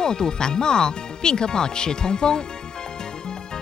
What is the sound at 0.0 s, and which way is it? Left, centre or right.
Speech, left.